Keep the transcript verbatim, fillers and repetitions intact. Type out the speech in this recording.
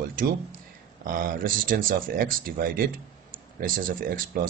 To resistance of X divided resistance of X plus.